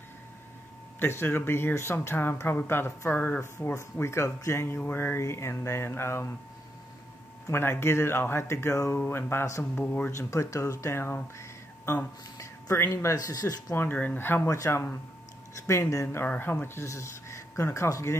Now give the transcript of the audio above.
They said it'll be here sometime, probably by the third or fourth week of January, and then when I get it, I'll have to go and buy some boards and put those down. For anybody that's just wondering how much I'm spending or how much this is going to cost to get